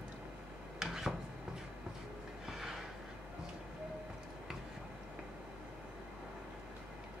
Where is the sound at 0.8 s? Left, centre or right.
Centre.